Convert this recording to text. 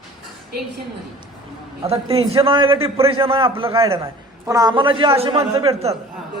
Tension मध्ये. आता tension आहे का डिप्रेशन आहे आपलं काय नाही, पण आम्हाला जे असे माणसं भेटतात.